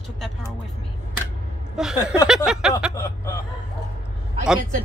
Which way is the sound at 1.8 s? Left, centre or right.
Centre.